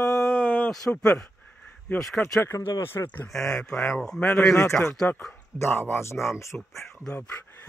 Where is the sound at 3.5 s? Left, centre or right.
Centre.